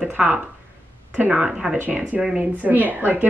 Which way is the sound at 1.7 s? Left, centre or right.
Right.